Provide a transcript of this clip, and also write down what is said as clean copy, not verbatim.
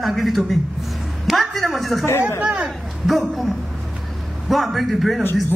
And give it to me. Mighty name of Jesus. Come on. Go, come on. Go and bring the brain of this boy.